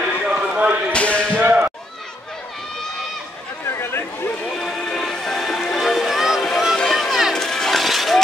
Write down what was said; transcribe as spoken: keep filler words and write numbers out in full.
Meisje zestien jaar.